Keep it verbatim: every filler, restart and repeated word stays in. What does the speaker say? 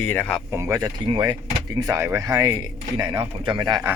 นะครับ ผมก็จะทิ้งไว้ทิ้งสายไว้ให้ที่ไหนเนาะผมจำไม่ได้อ่ะ